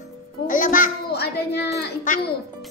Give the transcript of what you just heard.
Oh, Halo, Pak. Adanya itu.